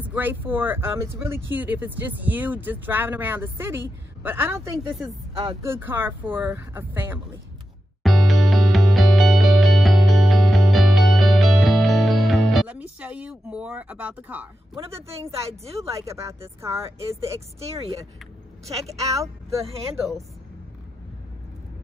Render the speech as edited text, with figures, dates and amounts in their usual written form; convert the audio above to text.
Great for, it's really cute if it's just you just driving around the city, but I don't think this is a good car for a family. Let me show you more about the car. One of the things I do like about this car is the exterior. Check out the handles.